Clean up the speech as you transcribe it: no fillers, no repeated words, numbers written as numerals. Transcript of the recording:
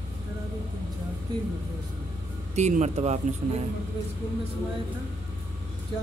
तरावी 3 मरतबा। 3 मरतबा आपने सुनाया। एक मरतबा स्कूल में सुनाया था।